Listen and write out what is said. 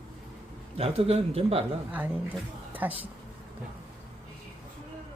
나도 그냥 좀 말라. 아니, 이제 다시.